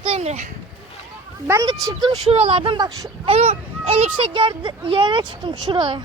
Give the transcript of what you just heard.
Emre. Ben de çıktım şuralardan, bak şu en yüksek yere çıktım şuraya.